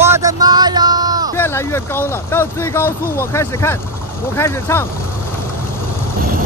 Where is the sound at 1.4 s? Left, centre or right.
Centre.